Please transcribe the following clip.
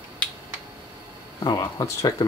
Oh well, let's check the